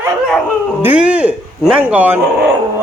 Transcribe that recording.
ดื้อนั่งก่อน